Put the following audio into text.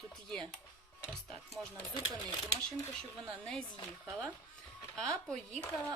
Тут є ось так, можна зупинити машинку, щоб вона не з'їхала, а поїхала.